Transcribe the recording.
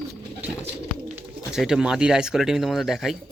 ঠিক আছে। আচ্ছা, এটা মাদির আইস কোয়ালিটি আমি তোমাদের দেখাই।